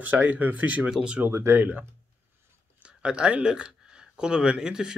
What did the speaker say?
Of zij hun visie met ons wilden delen. Uiteindelijk konden we een interview.